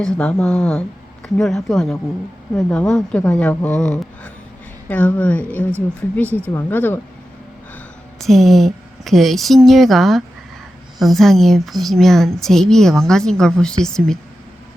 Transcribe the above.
그래서 나만 금요일 학교 가냐고. 왜 나만 학교 가냐고. 여러분, 이거 지금 불빛이 좀 망가져. 제 그 신율가 영상에 보시면 제 입이 망가진 걸 볼 수 있습니다.